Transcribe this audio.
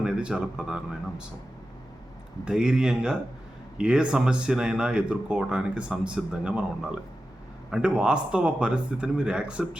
అనేది చాలా ప్రధానమైన అంశం. ధైర్యంగా ఏ సమస్యనైనా ఎదుర్కోవటానికి సంసిద్ధంగా మనం ఉండాలి. అంటే వాస్తవ పరిస్థితిని మీరు యాక్సెప్ట్.